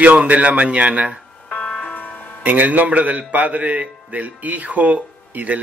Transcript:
De la mañana, en el nombre del Padre, del Hijo y del